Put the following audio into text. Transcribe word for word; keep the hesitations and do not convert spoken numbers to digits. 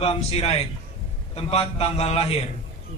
Bam Sirait, tempat tanggal lahir.